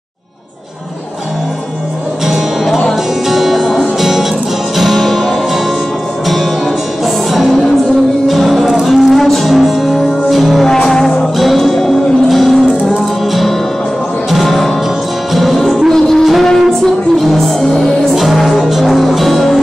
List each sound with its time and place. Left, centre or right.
2.2 s music: centre
7.3 s music: centre
10.9 s music: centre
11.3 s music: centre